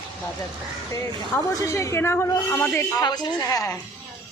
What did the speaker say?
বাজার করতে। অবশেষে কেনা হলো আমাদের ঠাকুর। হ্যাঁ।